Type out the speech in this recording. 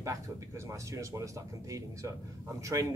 Back to it because my students want to start competing. So I'm training.